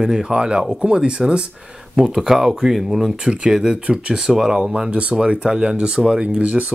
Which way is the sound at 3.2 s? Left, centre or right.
Right.